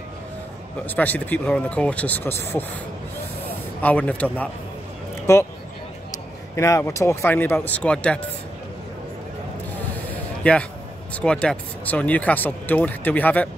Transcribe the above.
But especially the people who are on the coaches, because I wouldn't have done that. But, you know, we'll talk finally about the squad depth. Yeah, squad depth. So Newcastle, do we have it?